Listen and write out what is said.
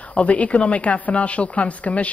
Of the Economic and Financial Crimes Commission.